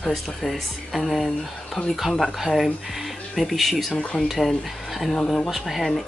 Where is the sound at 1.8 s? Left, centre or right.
Left.